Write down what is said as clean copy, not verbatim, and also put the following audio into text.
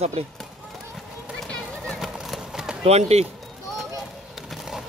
अपनी। 20।